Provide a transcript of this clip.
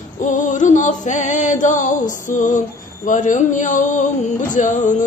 Uğruna feda olsun varım yoğum bu canım.